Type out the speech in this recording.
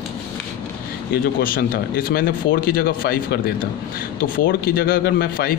ये जो क्वेश्चन था इसमें मैंने 4 की जगह 5 कर देता, तो 4 की जगह अगर मैं 5